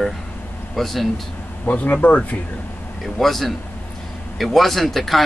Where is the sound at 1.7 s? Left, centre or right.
Left.